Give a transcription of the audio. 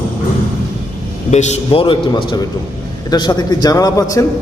বেশ বড় একটি মাস্টার বেডরুম। এটার সাথে একটি জানালা পাচ্ছেন।